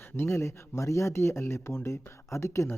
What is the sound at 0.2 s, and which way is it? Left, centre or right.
Speech, left.